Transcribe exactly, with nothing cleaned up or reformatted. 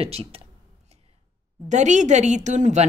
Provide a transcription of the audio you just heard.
रचित. दरी दरीतून.